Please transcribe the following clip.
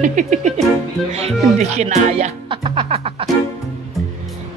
Hindi kinaya.